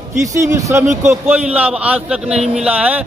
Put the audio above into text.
किसी भी श्रमिक को कोई लाभ आज तक नहीं मिला है।